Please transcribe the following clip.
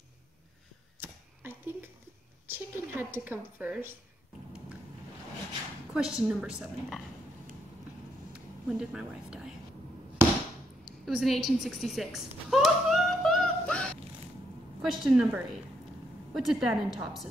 I think the chicken had to come first. Question number 7. When did my wife die? It was in 1866. Question number 8. What did Thanatopsis